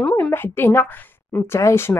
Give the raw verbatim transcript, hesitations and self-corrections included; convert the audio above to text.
المهم ما حدي هنا نتعايش.